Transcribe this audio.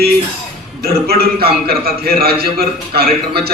धडपडून काम करतात हे राज्यभर कार्यक्रमाच्या.